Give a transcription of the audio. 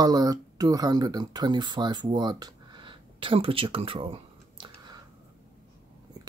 Color 225 watt temperature control.